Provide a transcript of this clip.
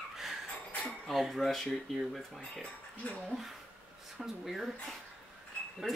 I'll brush your ear with my hair. Ew, sounds weird.